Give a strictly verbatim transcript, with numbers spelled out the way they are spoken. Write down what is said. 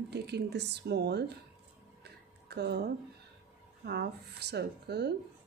Taking this small curve, half circle.